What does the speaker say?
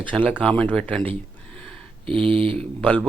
సెక్షన్లో కామెంట్ పెట్టండి. ఈ బల్బు.